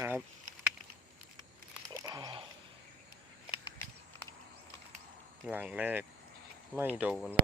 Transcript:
ครับ หลังแรก ไม่โดนครับ